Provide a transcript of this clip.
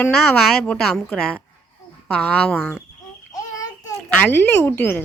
சொன்னா வாயை போட்டு அமுக்குற, பாவம். அள்ளி ஊட்டி விடு.